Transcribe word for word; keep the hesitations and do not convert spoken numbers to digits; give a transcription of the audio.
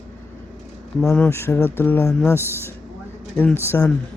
মানুষ, নাস ইনসান।